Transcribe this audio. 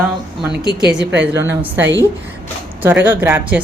మనకి కేజీ ప్రైస్లోనే వస్తాయి. త్వరగా గ్రాబ్.